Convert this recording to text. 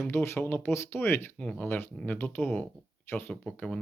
Чим довше воно постоїть, ну, але ж не до того часу, поки воно.